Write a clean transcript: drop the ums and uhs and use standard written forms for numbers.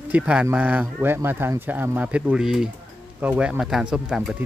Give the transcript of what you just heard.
ที่ผ่านมาแวะมาทางชะอำมาเพชรบุรี ก็แวะมาทานส้มตำกันที่